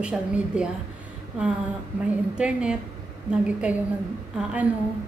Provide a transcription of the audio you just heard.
Social media, may internet, lagi kayo nag, ano,